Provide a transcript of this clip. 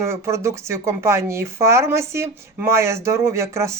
Продукцію компанії Фармасі, має здоров'я, красу.